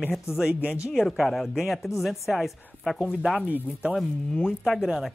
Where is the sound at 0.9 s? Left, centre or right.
Centre.